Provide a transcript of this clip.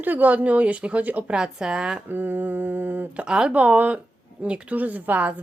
W tygodniu, jeśli chodzi o pracę, to albo niektórzy z Was